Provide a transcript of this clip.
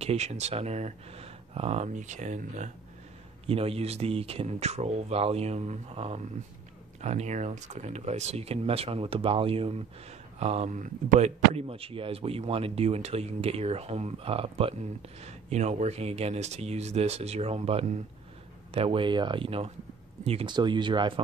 Center. You can, use the control volume on here. Let's click on device. So you can mess around with the volume. But pretty much, you guys, what you want to do until you can get your home button, working again is to use this as your home button. That way, you can still use your iPhone.